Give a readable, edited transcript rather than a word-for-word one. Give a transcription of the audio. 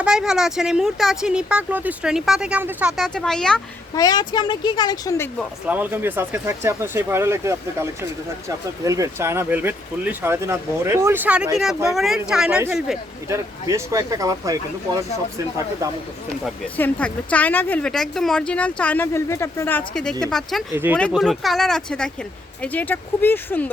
সবাই ভালো আছেন। এই মুহূর্তে আছি নিপা ক্লথ স্টোর। নিপা থেকে আমাদের সাথে আছে ভাইয়া। ভাইয়া, আজকে আমরা কি কালেকশন দেখব? আসসালামু আলাইকুম ভিউয়ার্স, আজকে থাকছে আপনার সেই ভাইরাল একটা আপনার কালেকশন। এটা থাকছে আপনার velvet, China velvet, fully 3.5 হাত বহরের। ফুল 3.5 হাত বহরের চায়না ভেলভেট। এটার বেশ কয়েকটা কালার থাকে, কিন্তু কোয়ালিটি সব সেম থাকবে, দামও সেম থাকবে। সেম থাকবে। চায়না ভেলভেট, একদম original China velvet আপনারা আজকে দেখতে পাচ্ছেন। এই যে এটা অনেকগুলো কালার আছে দেখেন। এই যে এটা খুবই সুন্দর।